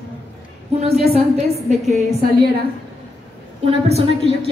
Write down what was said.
Unos días antes de que saliera, una persona que yo quiero.